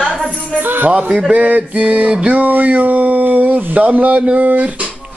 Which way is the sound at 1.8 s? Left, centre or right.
Right.